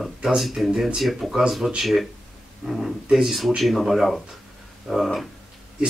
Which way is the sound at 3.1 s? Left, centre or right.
Centre.